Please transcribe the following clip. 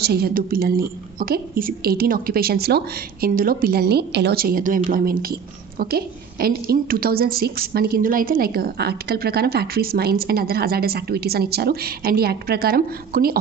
చేయొద్దు పిల్లల్ని. ఓకే, ఈ 18 ఆక్యుపేషన్స్లో ఇందులో పిల్లల్ని ఎలో చేయొద్దు ఎంప్లాయ్మెంట్కి. Okay, and in 2006 మనకి ఇందులో అయితే లైక్ ఆర్టికల్ ప్రకారం factories, mines and other hazardous activities అని ఇచ్చారు. అండ్ ఈ యాక్ట్ ప్రకారం కొన్ని